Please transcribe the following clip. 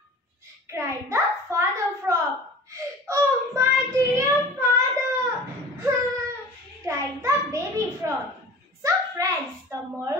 Cried the father frog. Oh, my dear father, cried the baby frog. So friends, the moral